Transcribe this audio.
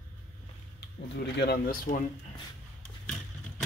We'll do it again on this one.